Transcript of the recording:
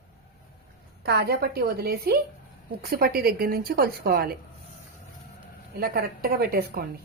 కాజా పట్టి వదిలేసి ఉక్సు పట్టి దగ్గర నుంచి కొలుచుకోవాలి. ఇలా కరెక్ట్గా పెట్టేసుకోండి.